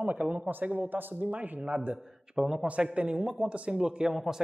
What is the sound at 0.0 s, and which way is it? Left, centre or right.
Speech, right.